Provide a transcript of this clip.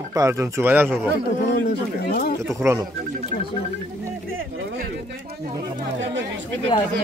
Πάρε τον τσουβαλιά σου εγώ. Και του χρόνου.